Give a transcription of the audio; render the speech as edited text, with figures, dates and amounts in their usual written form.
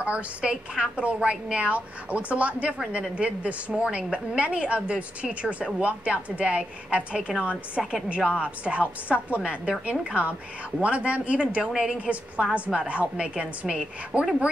Our state capitol right now looks a lot different than it did this morning, but many of those teachers that walked out today have taken on second jobs to help supplement their income. One of them even donating his plasma to help make ends meet. We're going to bring